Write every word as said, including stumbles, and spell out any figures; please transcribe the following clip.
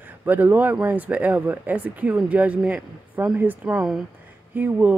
But the Lord reigns forever, executing judgment from his throne. He will.